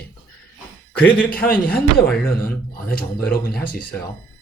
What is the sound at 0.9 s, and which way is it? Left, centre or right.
Speech, centre.